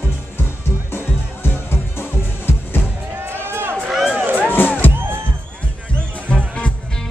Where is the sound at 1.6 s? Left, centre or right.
Left.